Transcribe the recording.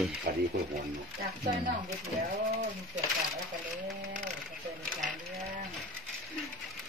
พอดีค่อยหวนเนาะ จากซอยน้องผู้เดียว มีเสือจากแล้วก็แล้ว ก็เป็นหลายเรื่อง